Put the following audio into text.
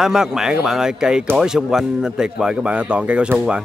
Mát mẻ các bạn ơi, cây cối xung quanh tuyệt vời các bạn, toàn cây cao su các bạn.